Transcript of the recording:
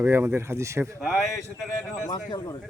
আমাদের হাজি সাহেব।